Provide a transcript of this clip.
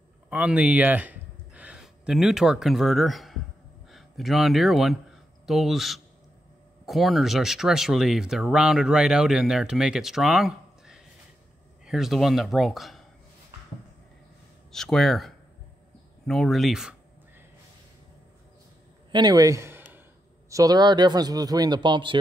On the new torque converter, the John Deere one, those corners are stress relieved. They're rounded right out in there to make it strong. Here's the one that broke. Square. No relief. Anyway, so there are differences between the pumps here.